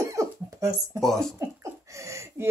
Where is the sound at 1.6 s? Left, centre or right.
Right.